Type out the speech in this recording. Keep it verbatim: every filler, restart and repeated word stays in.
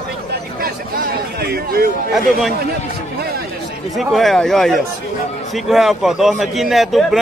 É do banho. De cinco reais, olha aí, ó. Cinco reais codorna, Guiné do Branco.